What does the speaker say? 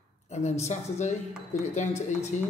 And then Saturday, bring it down to 18.